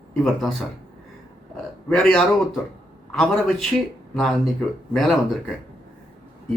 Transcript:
இவர் தான் சார். வேறு யாரோ ஒருத்தர், அவரை வச்சு நான் இன்னைக்கு மேலே வந்திருக்கேன்.